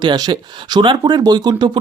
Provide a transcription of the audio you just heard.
আসে। সোনারপুরের বৈকুণ্ঠপুর।